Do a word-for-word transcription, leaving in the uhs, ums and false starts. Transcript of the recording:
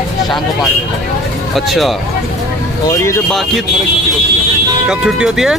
शाम को पाँच बजे तक। अच्छा, और ये जो बाकी कब छुट्टी होती है?